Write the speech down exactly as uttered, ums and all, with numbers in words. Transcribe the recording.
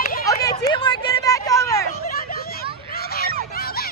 Okay, teamwork, get it back over.